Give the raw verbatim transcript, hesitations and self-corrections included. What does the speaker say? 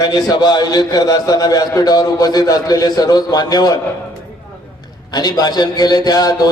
आणि सभा आयोजित करत असताना व्यासपीठावर उपस्थित असलेले सर्वच मान्यवर आणि भाषण केले त्या दोन.